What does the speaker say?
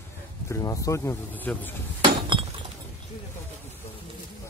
3 на сотню, тут сеточки.